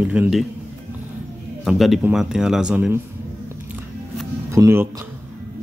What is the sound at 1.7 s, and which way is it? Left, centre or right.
Speech, centre.